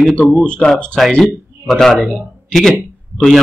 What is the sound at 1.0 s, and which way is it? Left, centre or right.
A man's voice, centre.